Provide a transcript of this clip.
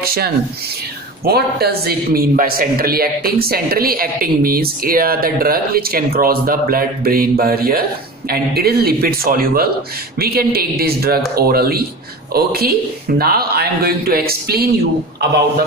Action. What does it mean by centrally acting? Centrally acting means the drug which can cross the blood-brain barrier and it is lipid soluble. We can take this drug orally. Okay, now I am going to explain you about the